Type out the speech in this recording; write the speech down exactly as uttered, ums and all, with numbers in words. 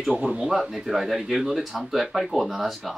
長ホルモンが寝てる間に出るので、ちゃんとやっぱりこうななじかん、